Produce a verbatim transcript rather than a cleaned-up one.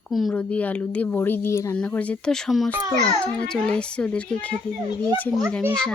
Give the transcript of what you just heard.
কুমড়ো দিয়ে, আলু দিয়ে, বড়ি দিয়ে রান্না করেছে। তো সমস্ত বাচ্চারা চলে এসেছে, ওদেরকে খেতে দিয়ে দিয়েছে নিরামিষ।